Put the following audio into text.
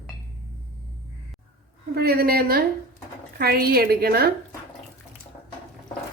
അപ്പോൾ ഇതിനെ ഒന്ന് കഴുകിയെടുക്കണം.